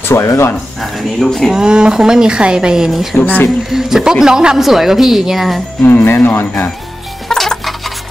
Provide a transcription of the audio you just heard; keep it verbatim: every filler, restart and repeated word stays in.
สวยไว้ก่อน อ่ะอันนี้ลูกศิษย์ อืมมันคงไม่มีใครไปนี้ฉัน ลูกศิษย์ เสร็จปุ๊บน้องทำสวยกว่าพี่อย่างเงี้ยนะคะ อืมแน่นอนค่ะ